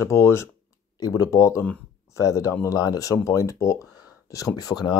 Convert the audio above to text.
Suppose he would have bought them further down the line at some point, but just can't be fucking